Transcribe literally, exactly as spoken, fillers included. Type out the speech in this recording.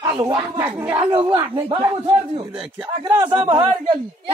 अलुआ अलुआ नहीं। बाबू छोड़ दियो, एकरा से हम हार गेली।